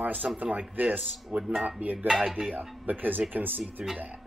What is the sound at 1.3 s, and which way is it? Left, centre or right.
Speech, right.